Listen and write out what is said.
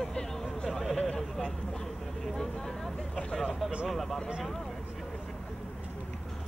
Però la barba.